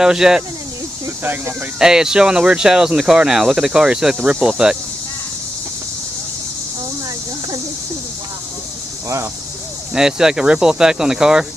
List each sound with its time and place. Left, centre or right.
0.0 s speech: centre
1.2 s speech: right
1.8 s speech: centre
9.9 s speech: centre